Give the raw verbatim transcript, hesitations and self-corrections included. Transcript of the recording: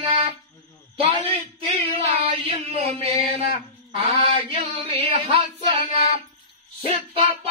ತೊಳಿತೀಳ ಇನ್ನು ಮೇನ ಆಗಿಲ್ರಿ ಹಸನ ಸಿತ್ತಪ್ಪ.